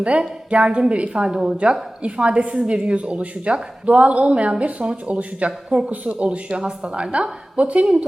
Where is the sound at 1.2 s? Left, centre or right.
Centre.